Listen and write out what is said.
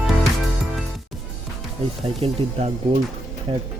এই সাইকেলটি the gold fat.